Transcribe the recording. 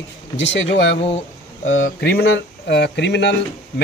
जिसे जो है वो क्रिमिनल।